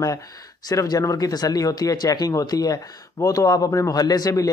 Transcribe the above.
है, सिर्फ जानवर की तसल्ली होती है, चेकिंग होती है, वो तो आप अपने मोहल्ले से भी ले।